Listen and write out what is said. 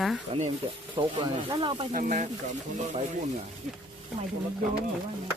ตอนนี้มันจะตกแล้วเนี่ย แล้วเราไปทางไหน ไปพู้นไง หมายถึงโยนหรือว่าไง